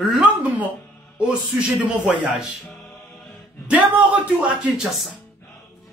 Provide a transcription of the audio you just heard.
Longuement au sujet de mon voyage. Dès mon retour à Kinshasa,